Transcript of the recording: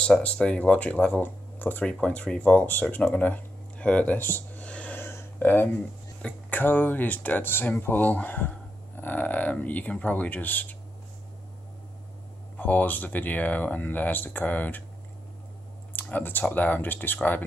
Sets the logic level for 3.3 volts, so it's not going to hurt this. The code is dead simple. You can probably just pause the video and there's the code. At the top there I'm just describing.